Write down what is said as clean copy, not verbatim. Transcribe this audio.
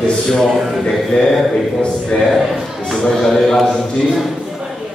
Question était claire, réponse claire. Et c'est vrai que j'allais rajouter.